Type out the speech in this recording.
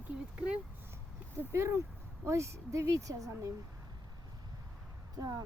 Відкрив. Тепер ось дивіться за ним. Так.